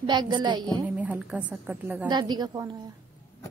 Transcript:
Bag लाई है। कोने में हल्का सा कट लगा। दादी का फोन आया।